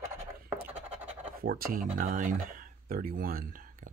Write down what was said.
14, 9, 31. Got